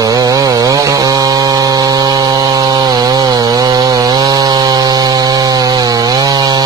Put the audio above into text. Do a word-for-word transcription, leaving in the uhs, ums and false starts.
(no speech)